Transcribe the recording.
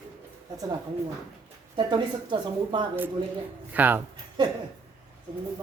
ลักษณะของงัวแต่ตัวนี้จะ smooth มากเลยตัวเล็กเนี่ย ครับ smooth.